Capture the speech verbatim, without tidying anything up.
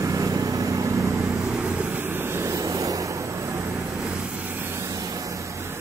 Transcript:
(no speech)